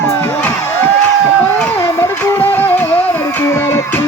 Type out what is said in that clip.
அம்மா, நடுக்கூடாரோ நடுக்கூடாரத்தி.